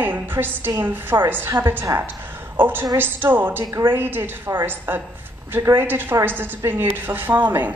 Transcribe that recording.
Pristine forest habitat or to restore degraded forest that have been used for farming.